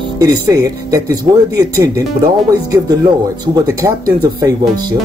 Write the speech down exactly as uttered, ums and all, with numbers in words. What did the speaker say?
It is said that this worthy attendant would always give the lords, who were the captains of Pharaoh's ship,